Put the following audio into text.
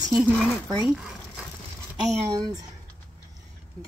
15-minute break, and